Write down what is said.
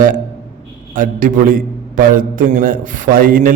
അടിപൊളി പഴുത്ത് ഇങ്ങനെ ഫൈനൽ.